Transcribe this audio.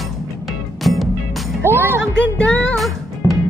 Oh, ang ganda!